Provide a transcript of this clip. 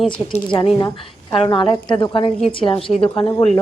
নিয়েছে ঠিক জানি না, কারণ আর একটা দোকানে গিয়েছিলাম, সেই দোকানে বলল।